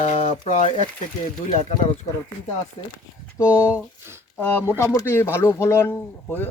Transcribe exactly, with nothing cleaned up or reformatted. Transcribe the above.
প্রায় এক থেকে দুই লাখ আনারস করার চিন্তা আছে। তো আহ, মোটামুটি ভালো ফলন হয়ে-